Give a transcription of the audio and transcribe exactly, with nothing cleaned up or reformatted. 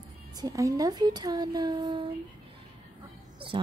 Say, I love you, Tanam.